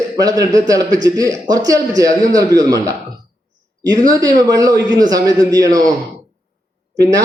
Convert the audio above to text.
വെള്ളത്തിലിട്ട് തിളപ്പിച്ചിട്ട് കുറച്ച് തിളപ്പിച്ചേ, അധികം തിളപ്പിക്കൊന്നും വേണ്ട. 250 വെള്ളം ഒഴിക്കുന്ന സമയത്ത് എന്ത് ചെയ്യണോ? പിന്നെ.